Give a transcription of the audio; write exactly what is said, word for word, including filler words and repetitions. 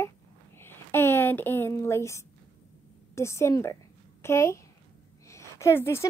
and in late December, okay? Because December.